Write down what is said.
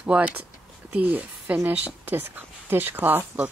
What the finished dishcloth looks.